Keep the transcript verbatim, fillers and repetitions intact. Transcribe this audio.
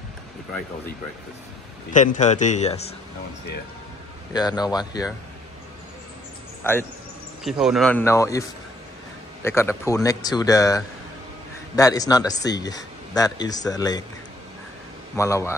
The great Aussie breakfast. ten thirty, yes. No one's here. Yeah, no one here. I people don't know if they got the pool next to the, that is not a sea, that is a lake Mullewa.